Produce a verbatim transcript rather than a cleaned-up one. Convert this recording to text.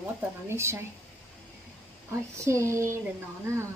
Mất tao nó đi sai. Ok, để nó nè.